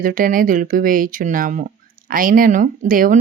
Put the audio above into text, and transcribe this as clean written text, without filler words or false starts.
ఎదుటనే దులిపివేయుచున్నాము. అయినను దేవుని.